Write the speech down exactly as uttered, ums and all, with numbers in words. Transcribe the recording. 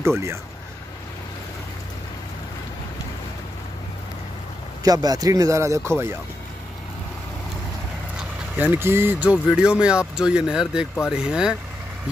हो लिया। क्या बेहतरीन नज़ारा देखो भाई आप, यानी कि जो वीडियो में आप जो ये नहर देख पा रहे हैं।